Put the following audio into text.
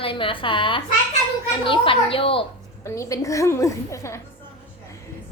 อะไรมาคะ ใช้กระดูก อันนี้ฟันโยก อันนี้เป็นเครื่องมือนะคะ